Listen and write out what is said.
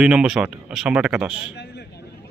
2 নম্বর shot সম্রাট একাদশ।